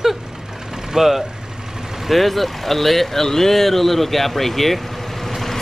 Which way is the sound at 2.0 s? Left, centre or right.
Centre.